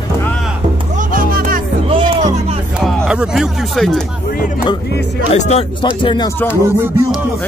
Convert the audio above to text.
I rebuke you, Satan. Hey, start tearing down strongholds.